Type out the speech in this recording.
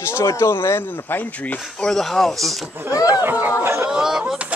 Just so it don't land in the pine tree. Or the house.